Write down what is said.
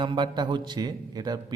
নাম্বারটা হচ্ছে, এটার।